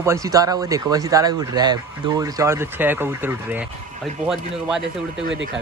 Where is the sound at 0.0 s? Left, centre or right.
Centre.